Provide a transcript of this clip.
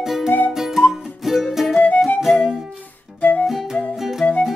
(no speech)